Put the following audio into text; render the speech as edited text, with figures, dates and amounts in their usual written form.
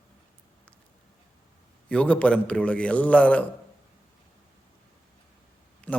ಯೋಗ ಪರಂಪರೆ ಒಳಗೆ ಎಲ್ಲ.